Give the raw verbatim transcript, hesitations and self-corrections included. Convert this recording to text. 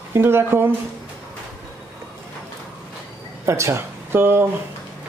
কিন্তু দেখো, আচ্ছা, তো।